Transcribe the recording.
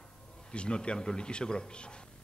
της Νοτιοανατολικής Ευρώπης.